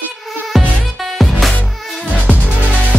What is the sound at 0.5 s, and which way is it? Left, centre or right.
Music, centre.